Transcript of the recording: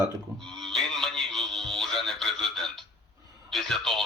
Він мені вже не президент. Після того,